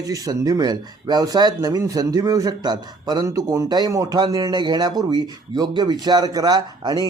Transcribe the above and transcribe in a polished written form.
संधी मिळेल. व्यवसायात नवीन संधी मिळू शकतात, परंतु कोणताही मोठा निर्णय घेण्यापूर्वी योग्य विचार करा आणि.